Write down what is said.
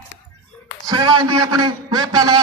सेवाएं दी अपनी, वो पहलवान।